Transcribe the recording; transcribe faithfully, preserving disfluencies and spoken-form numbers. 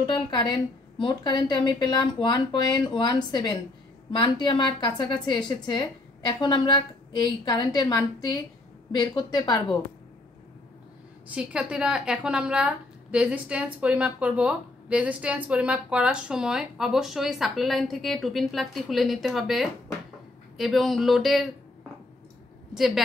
Total current, মোট কারেন্টে আমি পেলাম one point one seven. মানটি আমার কাছাকাছি এসেছে। এখন আমরা এই কারেন্টের মানটি বের করতে পারবো। শিক্ষার্থীরা, এখন আমরা রেজিস্ট্যান্স পরিমাপ করব। রেজিস্ট্যান্স পরিমাপ করার সময় অবশ্যই সাপ্লাই লাইন থেকে টুপিন প্লাগটি খুলে নিতে হবে এবং লোডের যে।